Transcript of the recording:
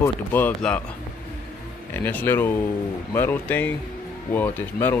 Pulled the bulbs out, and this little metal thing, well, this metal